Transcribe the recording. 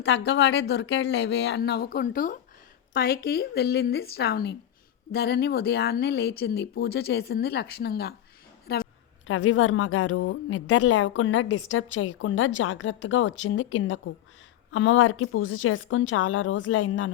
తగ్గవాడే దొరికాడులేవే అని నవ్వుకుంటూ పైకి వెళ్ళింది శ్రావణి. ధరణి ఉదయాన్నే లేచింది. పూజ చేసింది లక్షణంగా. రవివర్మ గారు నిద్ర లేవకుండా డిస్టర్బ్ చేయకుండా జాగ్రత్తగా వచ్చింది కిందకు. అమ్మవారికి పూజ చేసుకుని చాలా రోజులైంది.